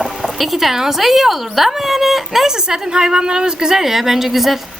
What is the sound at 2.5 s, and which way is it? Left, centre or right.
A woman's voice, centre.